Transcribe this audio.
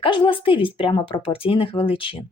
Яка ж властивість прямопропорційних величин?